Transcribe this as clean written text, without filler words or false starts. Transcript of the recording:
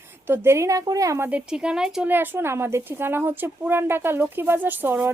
তো দেরি না করে আমাদের ঠিকানায় চলে আসুন। আমাদের ঠিকানা হচ্ছে পুরান ঢাকা লক্ষ্মীবাজার সরোয়ার।